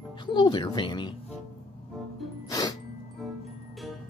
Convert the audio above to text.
Hello there, Vanny.